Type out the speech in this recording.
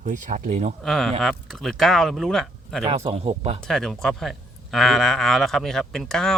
เฮ้ยชัดเลยเนาะ เนี่ย ครับหรือ9เลยไม่รู้น่ะเดี๋ยว 926ป่ะ ใช่เดี๋ยวผมก๊อปให้นะเอาแล้วครับนี่ครับเป็น9